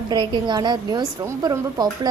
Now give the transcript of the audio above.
பிரேக்கிங்கான news, ரொம்ப ரொம்ப popular.